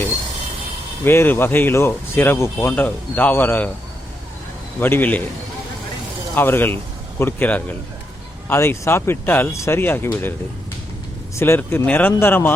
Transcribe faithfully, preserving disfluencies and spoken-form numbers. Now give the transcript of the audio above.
வேறு வகையிலோ சிரப்பு போன்ற தாவர வடிவிலே அவர்கள் கொடுக்கிறார்கள். அதை சாப்பிட்டால் சரியாகிவிடுகிறது. சிலருக்கு நிரந்தரமாக.